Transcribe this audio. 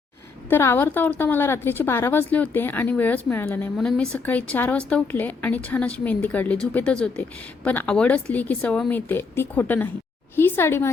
तर आवरता आवरता मला रात्रीचे 12 वाजले होते आणि वेळच मिळाला नाही, म्हणून मी सकाळी 4 वाजता उठले आणि छान अशी मेहंदी काढली. झोपेतच होते, पण आवड असली की सवय मिळते, ती खोटं नाही. ही साडी.